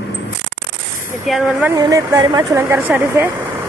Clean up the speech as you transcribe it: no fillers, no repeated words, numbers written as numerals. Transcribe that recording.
Ini dia teman-teman unit dari Maju Lancar Sheriff ya.